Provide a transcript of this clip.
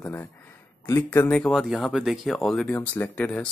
देना है। क्लिक करने के बाद यहाँ पे देखिए ऑलरेडी हम सिलेक्टेड है।